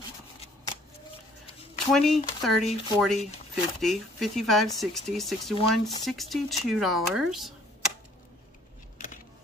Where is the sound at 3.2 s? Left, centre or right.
Left.